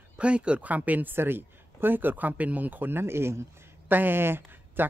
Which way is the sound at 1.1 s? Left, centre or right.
Right.